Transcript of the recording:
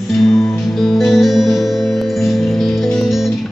(no speech)